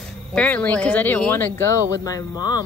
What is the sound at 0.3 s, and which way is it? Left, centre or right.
Speech, centre.